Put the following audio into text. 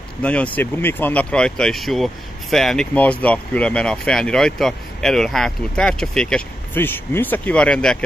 Nagyon szép gumik vannak rajta, és jó felnik, Mazda különben a felni rajta, elől-hátul tárcsafékes, friss műszakival rendelkezik.